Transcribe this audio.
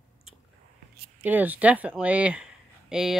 It is definitely a